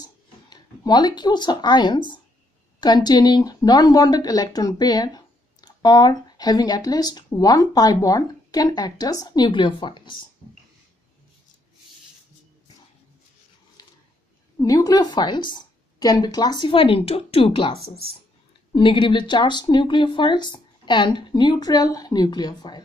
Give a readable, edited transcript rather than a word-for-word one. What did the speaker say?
Molecules or ions containing non-bonded electron pair or having at least one pi bond can act as nucleophiles. Nucleophiles can be classified into two classes: negatively charged nucleophiles and neutral nucleophiles.